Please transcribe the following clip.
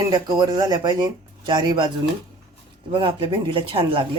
भेंड्या कवर झाल्या पाहिजे चारही बाजूनी. बघा, आपल्या भेंडीला छान लागले.